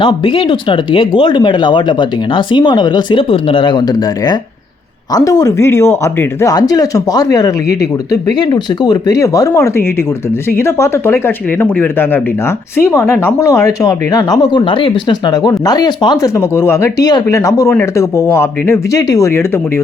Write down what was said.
பிஹைண்ட்வுட்ஸ் நடத்திய gold medal அவார்டில் பார்த்தீங்கன்னா சீமான் அவர்கள் சிறப்பு விருந்தினராக வந்திருந்தாரு. அந்த ஒரு வீடியோ அப்படின்றது 5 லட்சம் பார்வையாளர்கள் ஈட்டி கொடுத்து பிஹைண்ட்வுட்ஸுக்கு ஒரு பெரிய வருமானத்தையும் ஈட்டி கொடுத்துருந்துச்சு. இதை பார்த்த தொலைக்காட்சிகள் என்ன முடிவு எடுத்தாங்க அப்படின்னா, சீமானை நம்மளும் அழைச்சோம் அப்படின்னா நமக்கும் நிறைய பிசினஸ் நடக்கும், நிறைய ஸ்பான்சர்ஸ் நமக்கு வருவாங்க, டிஆர்பியில் நம்பர் 1 இடத்துக்கு போவோம் அப்படின்னு விஜய் டிவி ஒரு எடுத்த முடிவு.